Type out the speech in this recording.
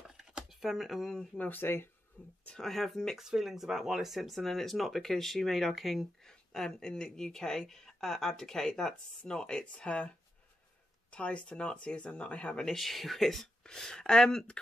We'll see. I have mixed feelings about Wallis Simpson, and it's not because she made our king in the UK abdicate. That's not, it's her ties to Nazism that I have an issue with.